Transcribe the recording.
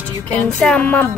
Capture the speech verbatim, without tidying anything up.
You can Inside my.